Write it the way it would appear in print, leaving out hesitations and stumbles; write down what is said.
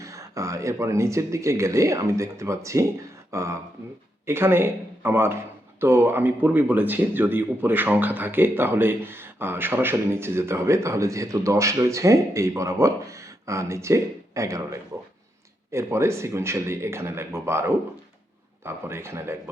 এরপরে নিচের দিকে গেলে আমি দেখতে পাচ্ছি এখানে আমার, তো আমি পূর্বে বলেছি যদি উপরে সংখ্যা থাকে তাহলে সরাসরি নিচে যেতে হবে। তাহলে যেহেতু 10 রয়েছে এই বরাবর নিচে 11 লিখব। এরপরে সিকোয়েন্সিয়ালি এখানে লিখব 12, তারপরে এখানে লিখব।